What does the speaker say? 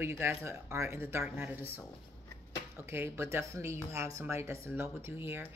But you guys are in the dark night of the soul. Okay, but definitely you have somebody that's in love with you here.